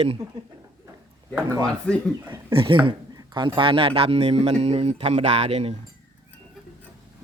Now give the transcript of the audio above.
น เสียงขอนซิ่ง ขอนฟ้าหน้าดำนี่มันธรรมดาเด้นี่